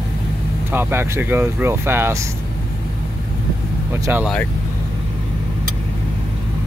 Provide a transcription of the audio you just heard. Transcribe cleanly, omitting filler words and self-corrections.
Top actually goes real fast, which I like.